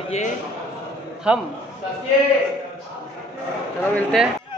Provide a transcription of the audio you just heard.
ये हम चलो मिलते हैं।